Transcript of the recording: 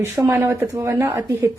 ವಿಶ್ವಮಾನವ ತತ್ವವನ್ನ ಅತಿ ಹೆಚ್ಚು.